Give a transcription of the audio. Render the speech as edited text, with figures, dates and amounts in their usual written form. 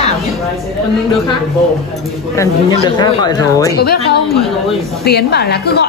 Còn những đứa khác. Những đứa khác gọi rồi. Chị có biết không? Tiến bảo là cứ gọi.